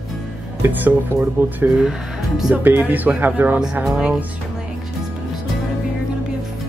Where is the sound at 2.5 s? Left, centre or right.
Right.